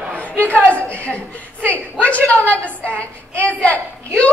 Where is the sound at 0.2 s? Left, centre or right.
Left.